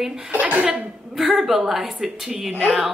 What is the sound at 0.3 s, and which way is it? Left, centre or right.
Speech, right.